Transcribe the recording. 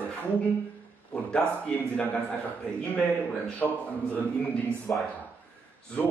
Der Fugen. Und das geben Sie dann ganz einfach per E-Mail oder im Shop an unseren Innendienst weiter. So.